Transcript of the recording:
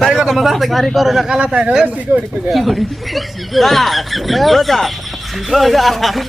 চারি করো না কালা তাই।